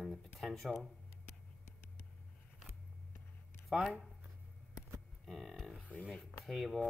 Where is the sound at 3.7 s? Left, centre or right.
Centre.